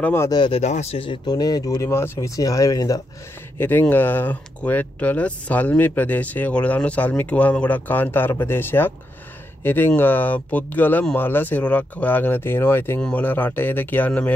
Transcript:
අද 2023 ජූලි මාස 26 වෙනිදා. ඉතින් කුවේට් වල සල්මි ප්‍රදේශයේ, ඔයගොල්ලෝ දන්නවා සල්මි කිව්වහම ගොඩක් කාන්තාර ප්‍රදේශයක්. ඉතින් පුද්ගල මල සිරුරක් හොයාගෙන තියෙනවා. ඉතින් මොන රටේද කියන්න මේ.